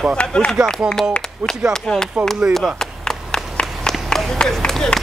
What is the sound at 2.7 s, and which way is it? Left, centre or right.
Clapping, centre.